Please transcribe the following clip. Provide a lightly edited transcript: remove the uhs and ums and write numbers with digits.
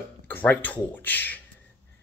Great torch.